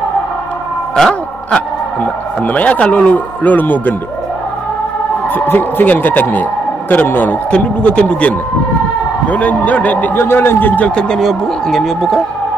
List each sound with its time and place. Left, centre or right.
0.9 s a sound: centre
2.4 s a man's voice: centre
5.3 s a man's voice: left
11.0 s speech: centre